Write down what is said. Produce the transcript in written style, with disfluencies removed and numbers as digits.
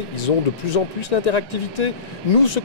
Ils ont de plus en plus d'interactivité. Nous, ce